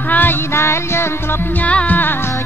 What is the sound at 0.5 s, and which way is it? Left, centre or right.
Music, left.